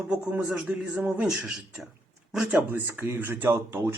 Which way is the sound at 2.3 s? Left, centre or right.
Centre.